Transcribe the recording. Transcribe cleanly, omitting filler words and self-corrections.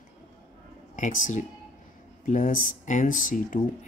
X plus nC2.